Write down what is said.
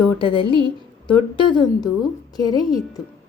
ತೋಟದಲ್ಲಿ ದೊಡ್ಡದೊಂದು ಕೆರೆ ಇತ್ತು.